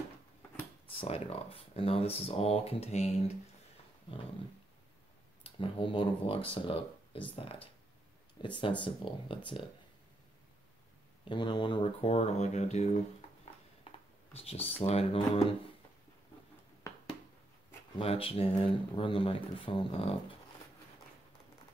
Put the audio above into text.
Slide it off. And now this is all contained. My whole motovlog setup is that. It's that simple. That's it. And when I want to record, all I gotta do is just slide it on, latch it in, run the microphone up.